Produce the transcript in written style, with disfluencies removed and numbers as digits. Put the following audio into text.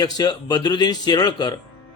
अध्यक्ष बदरुद्दीन शिरोळकर.